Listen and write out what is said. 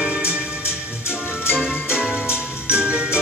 (no speech)